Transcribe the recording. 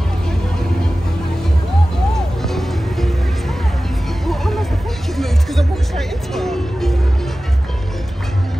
Well, I must have thought you'd moved because I walked straight into her.